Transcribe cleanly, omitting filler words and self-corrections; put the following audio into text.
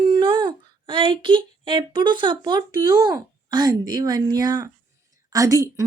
No, ఐకి ఎప్పుడు support you అంది వన్య. అది.